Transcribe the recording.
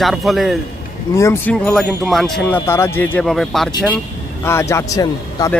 যার ফলে নিয়ম শৃঙ্খলা কিন্তু মানছেন না তারা, যে যেভাবে পারছেন যাচ্ছেন তাদের।